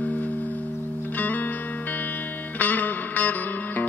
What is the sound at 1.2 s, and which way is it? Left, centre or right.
Music, left.